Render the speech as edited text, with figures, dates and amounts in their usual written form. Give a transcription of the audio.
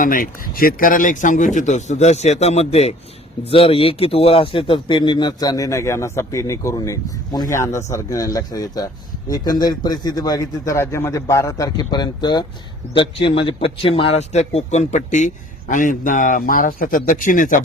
नाही. शेतकऱ्याला एक सांगू इच्छितो, जर शेतामध्ये जर एकीत वर असले तर पेरणीचा निर्णय घ्या, नसा पेरणी करू नये. म्हणून हे अंदाज सारखं लक्षात घ्यायचा. एकंदरीत परिस्थिती बघितली तर राज्यामध्ये 12 तारखेपर्यंत दक्षिण म्हणजे पश्चिम महाराष्ट्र, कोकणपट्टी आणि महाराष्ट्राच्या दक्षिणेचा.